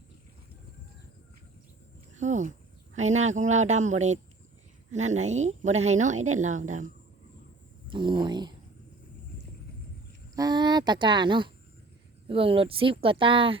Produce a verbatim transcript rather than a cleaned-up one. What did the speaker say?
โอ้ไฮหน้าของเราดำบ่ได้ อันนั้นไหนบ่ได้ให้น้อยได้เราดำ น้องมวย อ้าตะกร้าเนาะ เบิ่งรถสิบกว่าตา